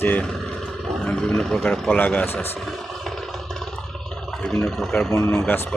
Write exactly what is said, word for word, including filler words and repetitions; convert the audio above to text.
যে বিভিন্ন প্রকার কলা গাছ আছে, বিভিন্ন প্রকার বন্য গাছপালা।